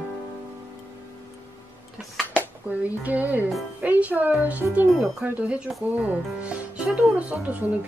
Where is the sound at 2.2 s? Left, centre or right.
Left.